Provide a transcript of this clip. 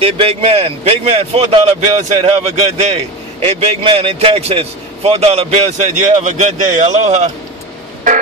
Hey, big man, $4 bill said have a good day. Hey, big man in Texas, $4 bill said you have a good day. Aloha.